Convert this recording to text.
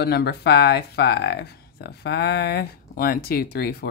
Number 5, 5. So 5, 1, 2, 3, 4,